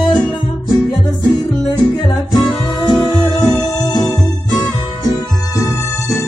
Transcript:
Verla y a decirle que la quiero.